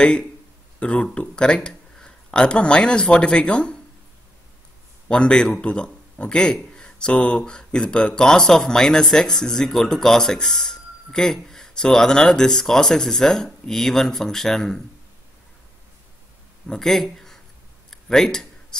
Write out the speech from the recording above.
By root 2, correct? அதுக்கப்புறம் minus 45க்கும் 1 by root 2 தான். Okay, so இது இப்போ cos of minus x is equal to cos x. Okay, so அதனால this cos x is a even function. Okay, right?